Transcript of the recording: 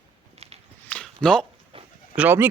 No, żałobnik.